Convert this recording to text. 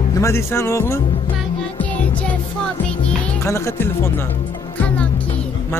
Nima deysan, o'g'lim? Manga telefon bering. Qanaqa telefondan? Qaloki.